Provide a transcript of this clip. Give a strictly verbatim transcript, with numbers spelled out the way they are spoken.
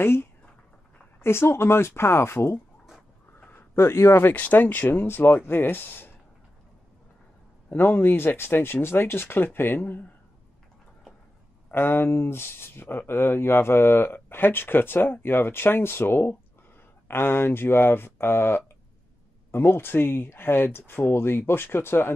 It's not the most powerful, but you have extensions like this, and on these extensions they just clip in, and uh, you have a hedge cutter, you have a chainsaw, and you have uh, a multi-head for the bush cutter. And